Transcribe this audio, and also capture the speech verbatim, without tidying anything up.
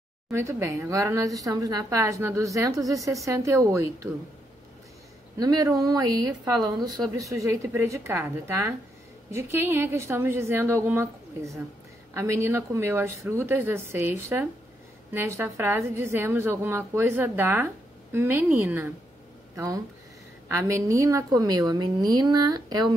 Muito bem, agora nós estamos na página duzentos e sessenta e oito. Número um aí, falando sobre sujeito e predicado, tá? De quem é que estamos dizendo alguma coisa? A menina comeu as frutas da cesta. Nesta frase, dizemos alguma coisa da menina. Então, a menina comeu, a menina é o